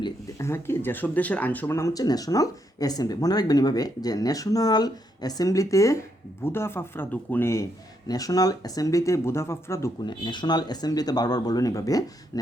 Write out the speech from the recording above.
হ্যাঁ, কি যেসব দেশের আইনসভার নাম হচ্ছে ন্যাশনাল অ্যাসেম্বলি। মনে রাখবেন এভাবে যে national অ্যাসেম্বলিতে Buda ফাফরা দুকুনে, national অ্যাসেম্বলিতে Buda ফাফরা দুকুনে, national অ্যাসেম্বলিতে বারবার বলবেন এভাবে।